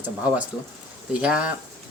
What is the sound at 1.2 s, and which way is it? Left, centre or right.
Speech, centre.